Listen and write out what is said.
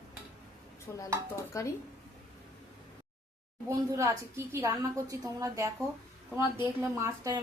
ছোলা আলুর তরকারি। বন্ধুরা, আজকে কী কী রান্না করছি তোমরা দেখো। তোমরা দেখলে মাছটাই।